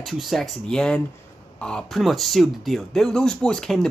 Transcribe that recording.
2 sacks in the end. Pretty much sealed the deal. Those boys came to